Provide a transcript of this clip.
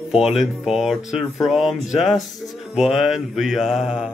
Falling farther from just when we are.